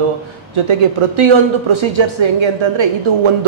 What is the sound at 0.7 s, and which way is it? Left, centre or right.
Speech, right.